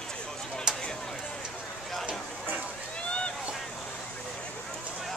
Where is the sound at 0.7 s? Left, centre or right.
Centre.